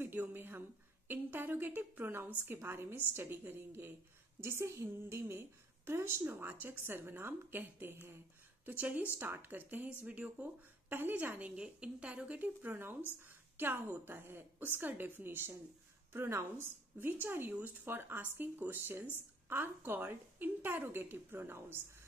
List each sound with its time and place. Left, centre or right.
0.0 s a woman's voice: right
4.4 s a woman's voice: right
8.6 s a woman's voice: right
10.9 s a woman's voice: right
11.5 s a woman's voice: centre
13.6 s a woman's voice: right